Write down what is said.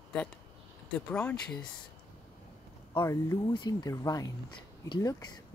That the branches are losing the rind. It looks